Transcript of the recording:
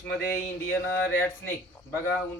मध्ये Indian rat snake बघा.